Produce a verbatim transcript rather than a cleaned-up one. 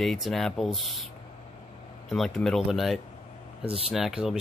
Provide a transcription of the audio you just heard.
Dates and apples in like the middle of the night as a snack, because I'll be